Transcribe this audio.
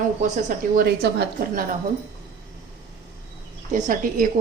उपवासासाठी वरईचा भात करणार आहोत. त्यासाठी एक